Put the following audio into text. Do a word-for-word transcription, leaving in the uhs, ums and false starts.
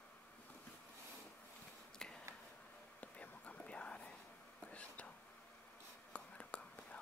Dobbiamo cambiare questo. Come lo cambiamo?